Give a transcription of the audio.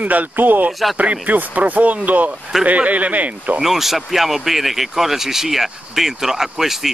Dal tuo più profondo elemento. Non sappiamo bene che cosa ci sia dentro a questi.